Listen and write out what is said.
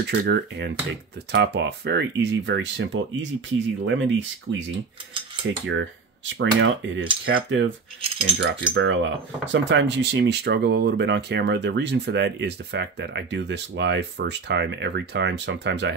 Trigger and take the top off. Very easy, very simple, easy peasy, lemony squeezy. Take your spring out, it is captive, and drop your barrel out. Sometimes you see me struggle a little bit on camera. The reason for that is the fact that I do this live first time every time. Sometimes I